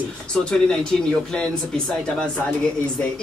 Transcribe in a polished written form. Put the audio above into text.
So 2019, your plans beside abazali ke, is there?